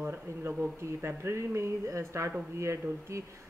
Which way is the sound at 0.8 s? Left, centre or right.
Right.